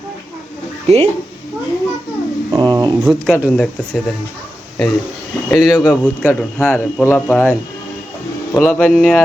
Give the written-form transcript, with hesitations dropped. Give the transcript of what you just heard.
কি? ও, ভূত কার্টুন দেখতেছে দেখেন। এই যে এটি ভূত কার্টুন। হ্যাঁ রে পোলা পাইন, পোলা পাইন নিয়ে।